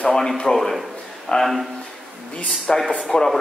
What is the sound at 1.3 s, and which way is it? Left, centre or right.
Speech, left.